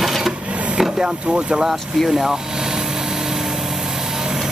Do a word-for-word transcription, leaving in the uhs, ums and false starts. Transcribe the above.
Get down towards the last few now.